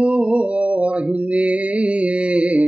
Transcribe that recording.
הנה.